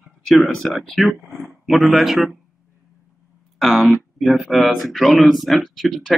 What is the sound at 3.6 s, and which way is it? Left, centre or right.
Speech, centre.